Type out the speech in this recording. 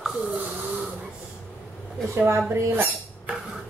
Deixa eu abrir lá.